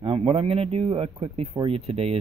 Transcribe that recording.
What I'm going to do quickly for you today is